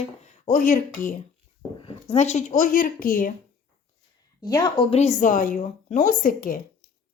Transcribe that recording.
Огірки. Значить, огірки я обрізаю носики.